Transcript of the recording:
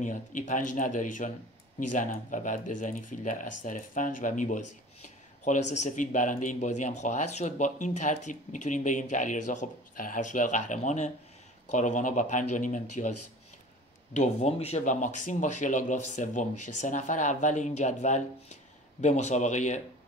میاد. E5 نداری چون می‌زنم و بعد بزنی فیل از طرف 5 و میبازی. خلاصه سفید برنده این بازی هم خواهد شد. با این ترتیب می‌تونیم بگیم که علیرضا خب در هر صورت قهرمانه، کاروانا با 5.5 امتیاز دوم می‌شه و ماکسیم واشیلاگراف سوم می‌شه. سه نفر اول این جدول به مسابقه.